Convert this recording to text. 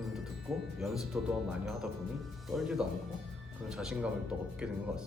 듣고 연습도 또한 많이 하다 보니 떨지도 않고 그런 자신감을 또 얻게 된 것 같습니다.